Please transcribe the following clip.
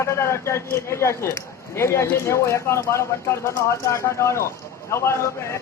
1088, 89, 89, 90, 91, 92, 95, 96, 7, 8, 99, 99 રૂપિયા.